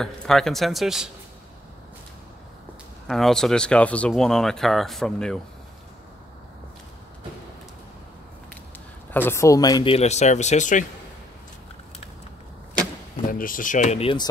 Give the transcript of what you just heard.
Parking sensors. And also this Golf is a one owner car from new. Has a full main dealer service history. And then just to show you on the inside.